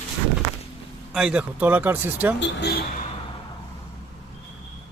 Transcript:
এই দেখো তলাকার সিস্টেম।